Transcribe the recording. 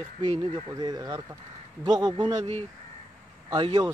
خپې نه دي، خدای دې غرقه. دوه غوږونه دي او یو.